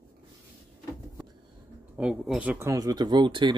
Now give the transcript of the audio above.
Also comes with the rotating